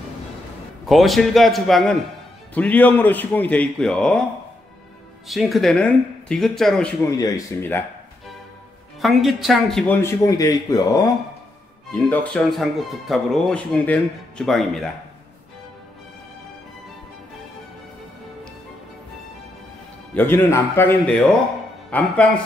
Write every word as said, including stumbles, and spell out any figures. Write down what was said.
거실과 주방은 분리형으로 시공이 되어 있고요. 싱크대는 디귿자로 시공이 되어 있습니다. 환기창 기본 시공이 되어 있고요. 인덕션 삼구 쿡탑으로 시공된 주방입니다. 여기는 안방인데요. 안방